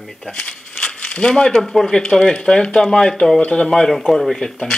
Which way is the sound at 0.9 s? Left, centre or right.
Left.